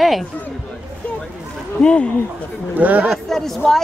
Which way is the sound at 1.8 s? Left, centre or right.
Centre.